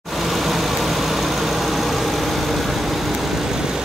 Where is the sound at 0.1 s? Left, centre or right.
Centre.